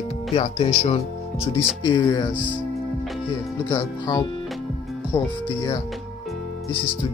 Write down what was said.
Pay attention to these areas here. Look at how curved they are. This is to